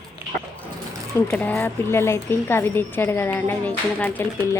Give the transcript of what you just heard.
ఇక్కడ పిల్లలు అయితే ఇంకా అవి తెచ్చాడు కదా అండి. అవి తెచ్చిన కంచెలు పిల్లలు.